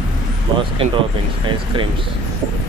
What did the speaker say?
Baskin Robbins ice creams.